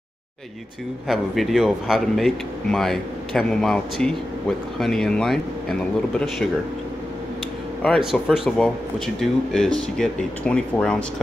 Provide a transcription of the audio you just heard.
Hey YouTube, have a video of how to make my chamomile tea with honey and lime and a little bit of sugar. Alright, so first of all, what you do is you get a 24-ounce cup.